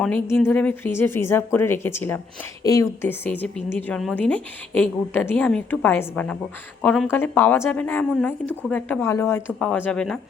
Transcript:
অনেক দিন ধরে আমি ফ্রিজে প্রিজার্ভ করে রেখেছিলাম এই উদ্দেশ্যে যে পিন্দির জন্মদিনে এই গুড়টা দিয়ে আমি একটু পায়েস বানাবো। গরমকালে পাওয়া যাবে না এমন নয়, কিন্তু খুব একটা ভালো হয়তো পাওয়া যাবে না।